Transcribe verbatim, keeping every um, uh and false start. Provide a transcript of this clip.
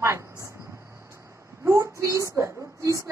Minus root three square root three square.